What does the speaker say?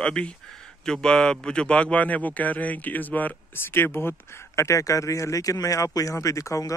अभी जो बागबान है वो कह रहे हैं कि इस बार स्कैब बहुत अटैक कर रही है, लेकिन मैं आपको यहाँ पे दिखाऊंगा।